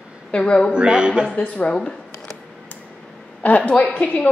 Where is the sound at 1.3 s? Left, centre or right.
Left.